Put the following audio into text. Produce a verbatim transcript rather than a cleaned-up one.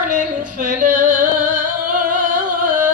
الفلاح.